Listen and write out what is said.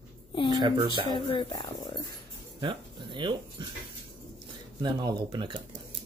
And Trevor Bauer. Trevor Bauer. Yep. Yep. And then I'll open a couple.